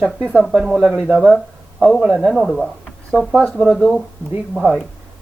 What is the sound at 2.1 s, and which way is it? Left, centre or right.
Speech, centre.